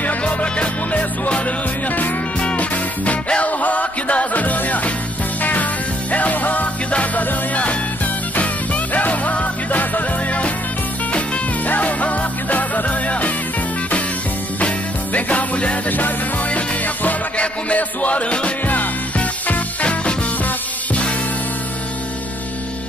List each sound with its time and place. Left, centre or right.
0.2 s music: left
8.4 s music: left
15.1 s music: left
19.8 s music: left